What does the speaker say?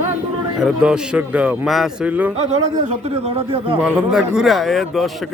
আর দর্শক দাও মাছ হইলো মলন্দা ঘুরা এ দর্শক।